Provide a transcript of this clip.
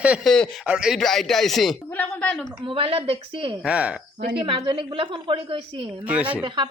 আৰু এইটো আইতা আহিছে। বোলে কোনোবাই মোবাইলত দেখছি। হা। দেখি মাজনীক বোলে ফোন কৰি কৈছি। কি কৈছে? দেখা।